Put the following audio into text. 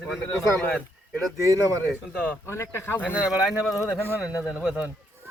এটা দেই না মারে। শুনতো। অনেকটা খাবো। আইনা বাড়া, আইনা বাড়া হতে ফ্যান ফ্যান না জানো বই।